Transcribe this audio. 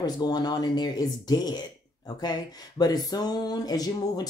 going on in there is dead, okay? But as soon as you move into